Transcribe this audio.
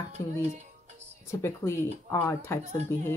These typically odd types of behavior.